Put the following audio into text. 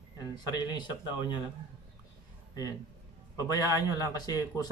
Ayan, sariling shutdown niya lang. Ayan. Pabayaan nyo lang kasi kusa.